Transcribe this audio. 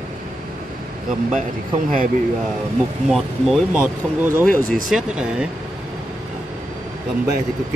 Gầm bệ thì không hề bị mục mọt, mối mọt, không có dấu hiệu gì xét hết cả nhé. Gầm bệ thì cực kỳ.